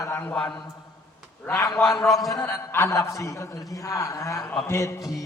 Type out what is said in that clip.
รางวัลรองชนะเลิศอันดับ 4 ก็คือที่ 5 นะฮะ ประเภทที